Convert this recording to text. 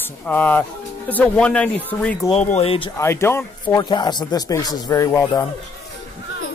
This is a 193 global age. I don't forecast that this base is very well done.